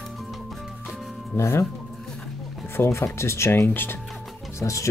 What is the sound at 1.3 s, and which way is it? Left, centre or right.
Speech, left.